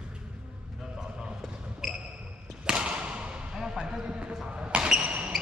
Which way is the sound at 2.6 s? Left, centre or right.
Right.